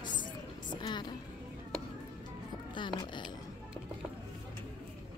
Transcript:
ស្អាតតុក្កតាណូអែល។